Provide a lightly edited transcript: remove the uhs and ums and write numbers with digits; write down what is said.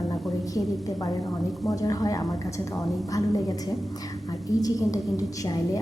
রান্না করে খেয়ে দেখতে পারেন, অনেক মজার হয়। আমার কাছে তো অনেক ভালো লেগেছে। আর এই চিকেনটা কিন্তু চাইলে